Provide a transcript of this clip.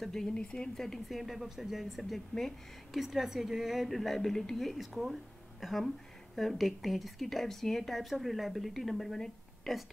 Subject, यानी same setting, same type of subject में किस तरह से जो है रिलायबिलिटी है, इसको हम देखते हैं, जिसकी टाइप्स ये हैं। Types of reliability, number 1 है टेस्ट।